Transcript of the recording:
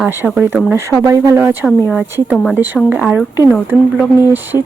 আশা করি তোমরা সবাই ভালো আছো, আমিও আছি। তোমাদের সঙ্গে আরও একটি নতুন ব্লগ নিয়ে এসেছি।